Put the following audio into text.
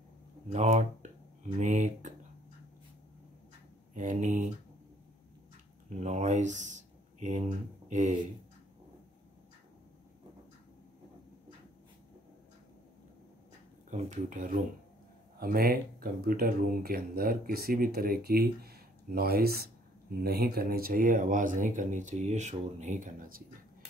Not make any noise in a computer room. हमें computer room के अंदर किसी भी तरह की नॉइस नहीं करनी चाहिए, आवाज़ नहीं करनी चाहिए, शोर नहीं करना चाहिए।